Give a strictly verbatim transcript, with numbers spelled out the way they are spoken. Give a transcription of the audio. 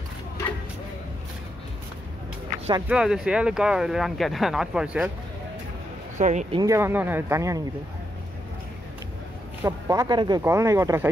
So ஆக்சுவலாக அது சேலுக்கா இல்லையான்னு கேட்டேன், not for sale. So இங்கே வந்து ஒன்று தனியாக நிற்கிது. ஸோ பார்க்குறதுக்கு குழந்தை ஓட்டுற.